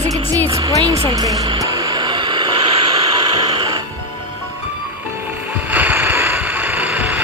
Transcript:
As you can see, it's playing something.